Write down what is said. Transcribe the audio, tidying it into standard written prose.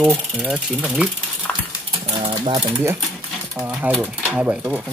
9 tầng lít, 3 tầng đĩa, 27 tốc độ.